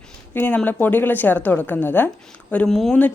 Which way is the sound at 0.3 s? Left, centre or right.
Left.